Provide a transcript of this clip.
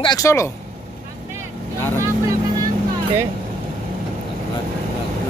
Nggak ke Solo?